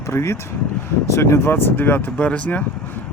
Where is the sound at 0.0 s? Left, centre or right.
Left.